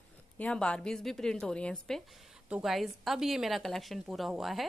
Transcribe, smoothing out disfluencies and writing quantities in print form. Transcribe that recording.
यहाँ बारबीज भी प्रिंट हो रही हैं इस पर। तो गाइज अब ये मेरा कलेक्शन पूरा हुआ है।